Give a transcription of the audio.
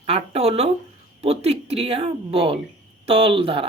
আরটা হলো প্রতিক্রিয়া বল তল দ্বারা।